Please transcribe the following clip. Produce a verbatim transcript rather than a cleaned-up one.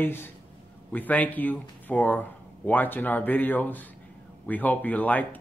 We thank you for watching our videos. We hope you like.